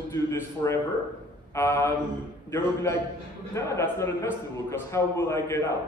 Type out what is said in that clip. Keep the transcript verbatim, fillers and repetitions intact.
Do this forever. Um, they will be like, no, that's not investable because how will I get out?